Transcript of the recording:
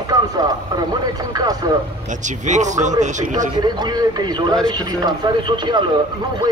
Distanța. Rămâneți în casă. Dar ce vechi sunt ăștia, regulile de izolare și distanțare socială. Nu vă